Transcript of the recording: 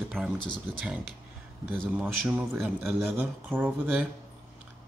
The parameters of the tank. There's a mushroom over, a leather coral over there.